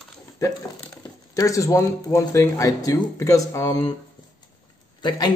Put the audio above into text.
There's this one thing I do because like I